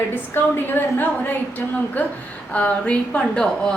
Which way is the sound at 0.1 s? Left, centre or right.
Left.